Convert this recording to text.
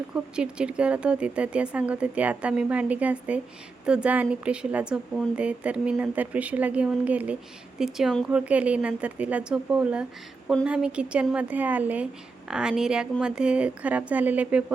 खूप चिडचिड करत होती, तर त्या सांगत होती, आता मी भांडी घासते, तू जा आणि प्रिशूला झोपवून दे. तर मी नंतर प्रिशूला घेऊन गेली, तिची अंघोळ केली, नंतर तिला झोपवलं. पुन्हा मी किचनमध्ये आले आणि रॅकमध्ये खराब झालेले पेपर.